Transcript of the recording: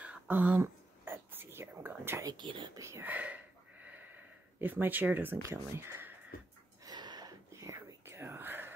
Let's see here. I'm going to try to get up here. If my chair doesn't kill me. There we go.